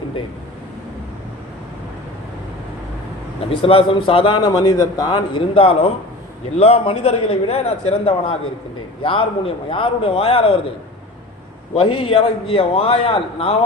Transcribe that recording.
இருக்கின்றேன். நபி ஸல்லல்லாஹு அலைஹி வஸல்லம் சாதாரண மனிதர் தான், இருந்தாலும் எல்லா மனிதர்களை விட நான் சிறந்தவனாக இருக்கின்றேன். யார் மூலியமா, யாருடைய வாயால் வருது? வஹி இறங்கிய வாயால்,